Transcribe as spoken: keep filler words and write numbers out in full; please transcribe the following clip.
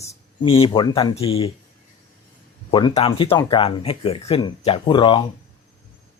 มีผลทันที ผลตามที่ต้องการให้เกิดขึ้นจากผู้ร้อง